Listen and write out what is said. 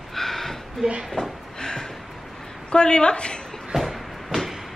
Ya. ¿Cuál iba?